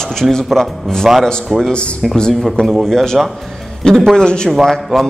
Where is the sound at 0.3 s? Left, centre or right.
Centre.